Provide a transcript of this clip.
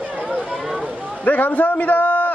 네, 감사합니다.